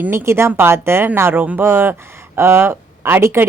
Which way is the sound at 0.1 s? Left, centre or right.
Right.